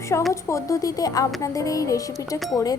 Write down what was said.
সহজ পদ্ধতিতে আপনাদের এই রেসিপিটা করে।